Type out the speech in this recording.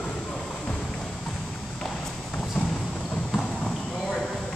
Don't worry.